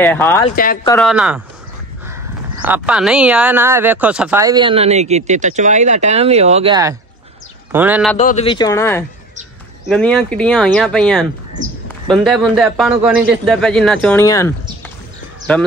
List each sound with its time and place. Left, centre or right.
0.0 s speech: centre
2.6 s speech: centre
8.2 s speech: left
15.5 s speech: centre